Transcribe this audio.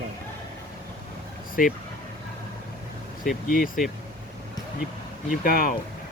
10 10 20 29